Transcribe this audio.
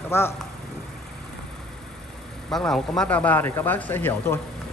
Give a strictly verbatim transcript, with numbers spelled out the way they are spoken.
Các bác. Bác nào có Mazda ba thì các bác sẽ hiểu thôi.